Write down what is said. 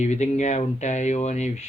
విధంగా ఉంటాయో అనే విషయం.